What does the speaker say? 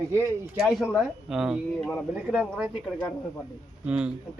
ఈ చాయిస్ ఉందా? ఈ మన బిలికి అయితే ఇక్కడ పడ్డాయి. అంటే.